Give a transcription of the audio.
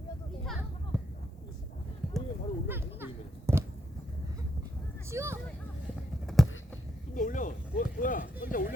보이면 바로 올려. 보이면. 좀 더 올려. 뭐야? 혼자 올려.